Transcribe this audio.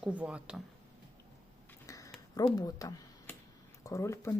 Кувато. Робота. Король.